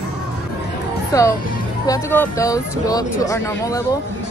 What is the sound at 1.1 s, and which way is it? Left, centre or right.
Speech, centre.